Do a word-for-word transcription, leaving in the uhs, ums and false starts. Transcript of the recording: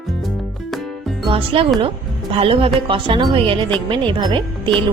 মশলাগুলো ভালোভাবে কষানো হয়ে গেলে দেখবেন এভাবে তেল।